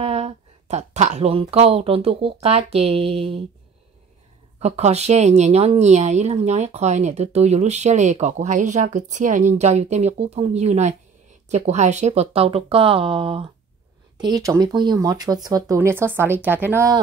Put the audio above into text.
tham tham hluas nkauj rau ntuj qub qab ces kho kho siab nyias nyob nyias ib leeg nyob ib qho, niam tu tu yus lub siab li kom kuv hais ib zaj kwv txhiaj nco yus tej me qub phooj ywg no, cia kuv hais seb puas tau rau koj thiab ib tsoom me phooj ywg hmov tshua txhua tus nej txhob xav li cas thiab na.